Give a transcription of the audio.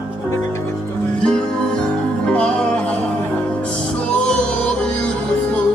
You are so beautiful.